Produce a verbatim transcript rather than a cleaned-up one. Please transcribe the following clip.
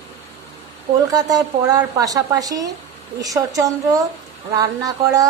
কলকাতায় পড়ার পাশাপাশি ঈশ্বরচন্দ্র রান্না করা।